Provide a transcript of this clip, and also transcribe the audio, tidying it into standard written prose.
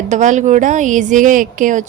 పెద్దవాళ్ళు కూడా ఈజీగా ఎక్కేయచ్చు.